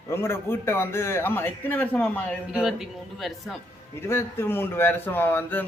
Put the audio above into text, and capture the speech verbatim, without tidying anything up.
உங்களோட வீட்டை வந்து ஆமா எத்தனை வருஷமா அம்மா இருந்தது? இருபத்தி மூணு வருஷம். இருபத்தி மூன்று வருஷமா வந்து.